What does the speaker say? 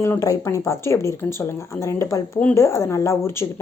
நீங்களும் ட்ரை பண்ணி பார்த்துட்டு எப்படி இருக்குன்னு சொல்லுங்கள். அந்த 2 பல் பூண்டு அதை நல்லா உரிச்சுக்கிட்டேன்.